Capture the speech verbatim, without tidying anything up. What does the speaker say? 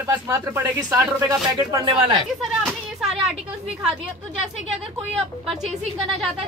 पास मात्र पड़ेगी साठ रुपए का पैकेट पड़ने वाला है। सर आपने ये सारे आर्टिकल्स दिखा दिए, तो जैसे कि अगर कोई परचेसिंग करना चाहता है।